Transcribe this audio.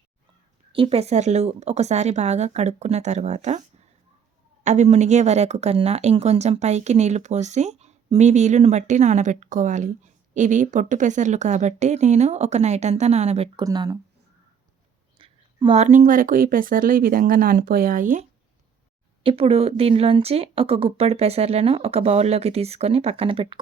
ఈ పెసర్లు ఒకసారి బాగా కడుక్కున్న తర్వాత అవి మునిగే వరకు కన్నా ఇంకొంచెం పైకి నీళ్లు పోసి మీ వీలును బట్టి నానబెట్టుకోవాలి. ఇవి పొట్టు పెసర్లు కాబట్టి నేను ఒక నైట్ అంతా నానబెట్టుకున్నాను. మార్నింగ్ వరకు ఈ పెసర్లు ఈ విధంగా నానిపోయాయి. ఇప్పుడు దీనిలోంచి ఒక గుప్పడి పెసర్లను ఒక బౌల్లోకి తీసుకొని పక్కన పెట్టుకో.